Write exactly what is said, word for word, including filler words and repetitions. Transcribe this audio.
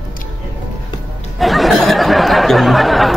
Chung.